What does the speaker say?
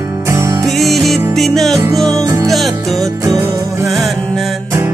Pilit tinagong katotohanan.